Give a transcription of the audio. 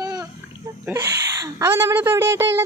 അപ്പൊ നമ്മളിപ്പോ എവിടെയായിട്ടാ?